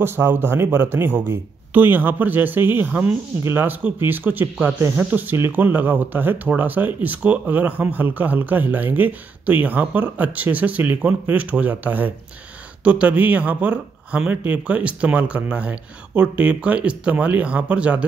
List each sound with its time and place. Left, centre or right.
0.0 s speech: right